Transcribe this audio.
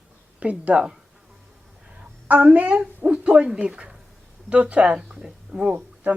Під дах. А ми у той бік до церкви. Во, там.